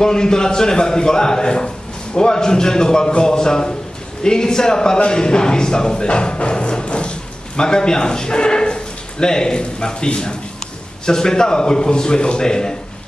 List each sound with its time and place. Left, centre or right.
0.0 s a man's voice: centre